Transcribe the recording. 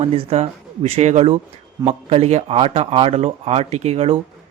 ಸಂಬಂಧಿಸಿದ ವಿಷಯಗಳು, ಮಕ್ಕಳಿಗೆ ಆಟ ಆಡಲು ಆಟಿಕೆಗಳು.